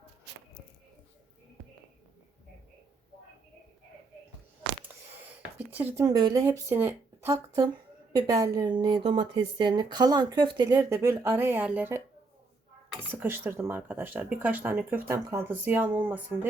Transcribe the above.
Bitirdim böyle, hepsini taktım. Biberlerini, domateslerini, kalan köfteleri de böyle ara yerlere sıkıştırdım arkadaşlar. Birkaç tane köftem kaldı ziyan olmasın diye.